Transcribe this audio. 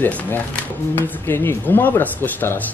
ですね。風味付けにごま油少し垂らし